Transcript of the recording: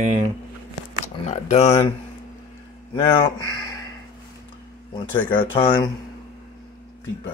I'm not done. Now, I want to take our time, peek back.